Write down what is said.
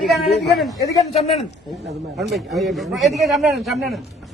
এদিকে আনেন, এদিকে সামনে আনেন। এদিকে সামনে আনেন, সামনে আনেন।